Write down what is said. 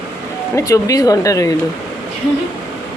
মানে 24 ঘন্টা রইল।